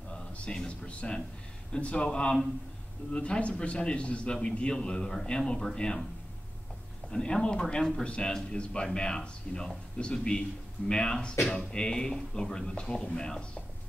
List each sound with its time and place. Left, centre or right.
0.1 s a man's voice: centre
7.1 s a man's voice: centre